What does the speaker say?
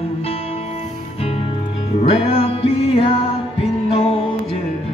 Wrap me up in all your